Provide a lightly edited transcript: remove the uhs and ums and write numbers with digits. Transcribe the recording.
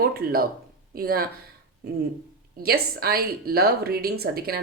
Love. ಈಗ S, I love readings. ಅದಕ್ಕೆ ನಾನು.